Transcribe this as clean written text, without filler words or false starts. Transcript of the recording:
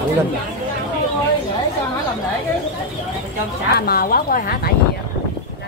Linh. Mờ quá coi hả, tại vì.